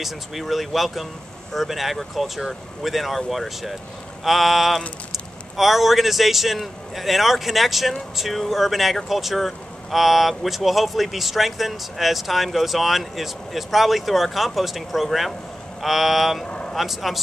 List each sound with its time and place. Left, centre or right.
0.0 s a man's voice: centre
16.4 s vehicle: left
16.7 s a man's voice: centre